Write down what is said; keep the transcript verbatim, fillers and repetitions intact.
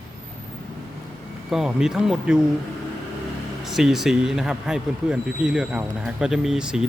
ก็มีทั้งหมดอยู่ สี่สีนะครับ ให้เพื่อนๆ พี่ๆเลือกเอานะฮะก็จะมีสี